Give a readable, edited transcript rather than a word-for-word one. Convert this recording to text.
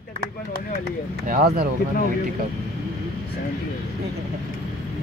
तकरीबन होने वाली है। रियाज ने रोकना 90 कर। 70।